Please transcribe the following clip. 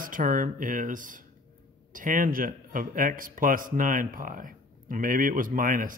Last term is tangent of x plus 9 pi. Maybe it was minus